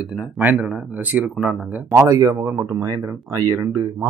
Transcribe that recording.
மகேந்திரனை ரசிகர்கள் கொண்டாடினாங்க. மாளவிகா மோகன் மற்றும் மகேந்திரன் ஆகிய ரெண்டு.